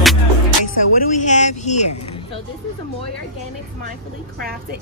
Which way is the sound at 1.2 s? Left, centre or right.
Left.